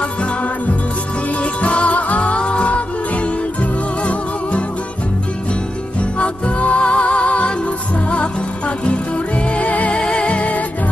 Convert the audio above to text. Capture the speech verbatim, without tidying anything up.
Aganus di ka aglindo, aganusak pagitureda.